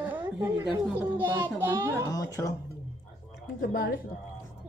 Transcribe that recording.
Hindi guys, makatapos naman. Amo chlo. Terbalik.